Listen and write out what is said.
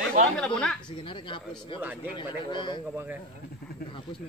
Bang labuna. Anjing mana ngorong ka bangke. Hapus.